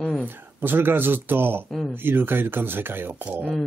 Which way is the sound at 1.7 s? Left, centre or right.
Centre.